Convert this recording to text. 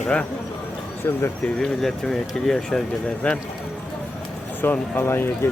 Çıldır TV Milletvekili Yaşar Geler'den son Alanya.